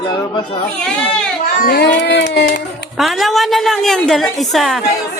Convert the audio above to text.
Yeah. Pangalawa na lang yung isa.